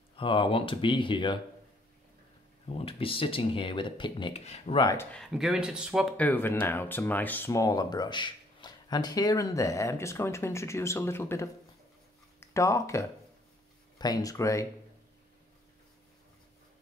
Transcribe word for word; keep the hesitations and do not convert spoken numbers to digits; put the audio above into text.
Oh, I want to be here. I want to be sitting here with a picnic. Right, I'm going to swap over now to my smaller brush. And here and there, I'm just going to introduce a little bit of darker Payne's Grey.